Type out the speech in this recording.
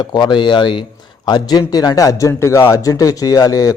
కూర చేయాలి. అర్జెంటీనా అంటే అర్జెంటుగా చేయాలి.